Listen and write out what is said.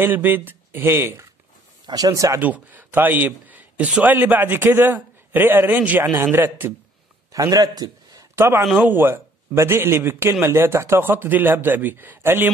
Helped her عشان ساعدوه. طيب السؤال اللي بعد كده rearrange، يعني هنرتب. طبعا هو بادئ لي بالكلمة اللي هي تحتها خط دي اللي هبدأ بيها. قال لي.